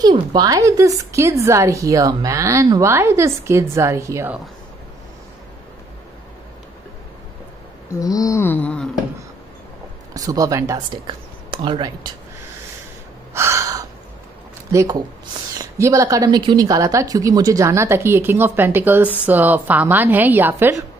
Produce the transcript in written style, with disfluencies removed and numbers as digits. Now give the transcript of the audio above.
Why this kids are here, man? Why this kids are here? Super fantastic. All right. देखो ये वाला card हमने क्यों निकाला था, क्योंकि मुझे जानना था कि ये king of pentacles फामान है या फिर।